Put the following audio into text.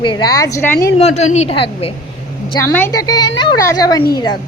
রাজরানীর মতনই থাকবে। জামাইটাকে এনেও রাজা বানিয়ে রাখবে।